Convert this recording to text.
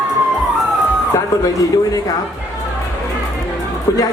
ด้านบนเวทีด้วยนะครับ คุณยาย